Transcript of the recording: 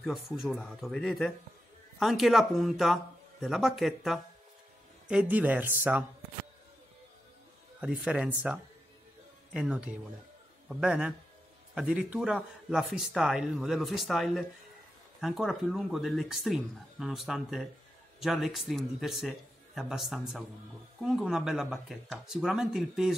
Più affusolato, vedete? Anche la punta della bacchetta è diversa, la differenza è notevole, va bene? Addirittura la freestyle, il modello freestyle è ancora più lungo dell'Extreme, nonostante già l'Extreme di per sé è abbastanza lungo. Comunque una bella bacchetta, sicuramente il peso.